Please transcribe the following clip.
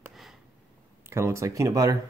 Kind of looks like peanut butter.